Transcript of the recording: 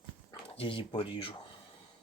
Її поріжу.